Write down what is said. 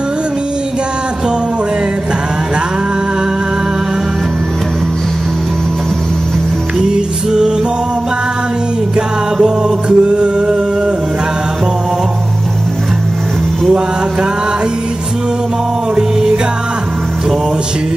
みが取れたらいつの間にか僕らも若いつもりが年。